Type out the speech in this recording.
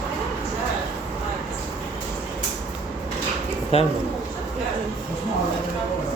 Yeter mi?